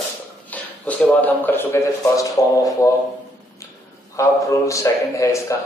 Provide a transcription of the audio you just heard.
उसके बाद हम कर चुके थे first form of verb. अब रूल सेकंड है इसका।